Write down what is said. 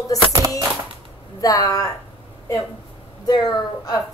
To see that they're a